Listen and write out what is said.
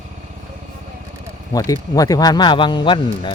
งวดที่ผ่านมาวังวัน